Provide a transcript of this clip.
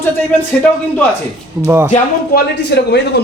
চাইবেন সেটাও কিন্তু আছে। যেমন কোয়ালিটি সেরকম। এই দেখুন।